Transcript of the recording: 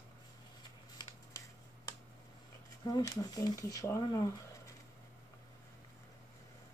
That my dinky's far enough.